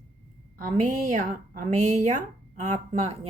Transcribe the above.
Ameya Ameya Atma.